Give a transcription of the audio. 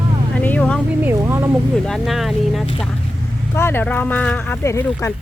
อันนี้อยู่ห้องพี่หมิวห้องน้องมุกอยู่ด้านหน้านี้นะจ๊ะ ก็เดี๋ยวเรามาอัปเดตให้ดูกัน